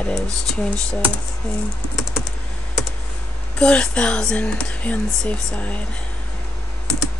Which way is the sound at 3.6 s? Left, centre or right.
Centre.